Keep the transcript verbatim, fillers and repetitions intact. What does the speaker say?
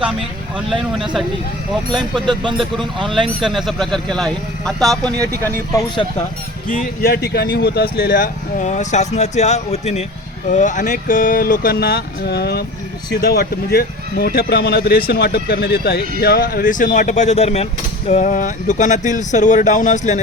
कामे ऑनलाईन होण्यासाठी ऑफलाईन पद्धत बंद करून ऑनलाईन करण्याचा प्रकार केला आहे. आता आपण या ठिकाणी पाहू शकता की या ठिकाणी होत असलेल्या अ, शासनाच्या वतीने अ, अनेक अ, लोकांना अ, शिधा वाटप म्हणजे मोठ्या प्रमाणात रेशन वाटप करण्यात येत आहे. या रेशन वाटपाच्या दरम्यान अ, दुकानातील सर्व्हर डाऊन असल्याने.